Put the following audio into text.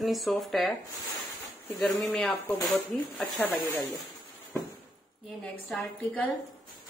इतनी सॉफ्ट है कि गर्मी में आपको बहुत ही अच्छा लगेगा ये। ये नेक्स्ट आर्टिकल।